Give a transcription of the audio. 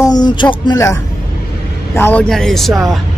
Yung chalk nila, tawag niya is